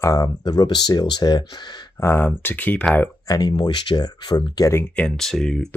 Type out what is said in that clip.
the rubber seals here to keep out any moisture from getting into the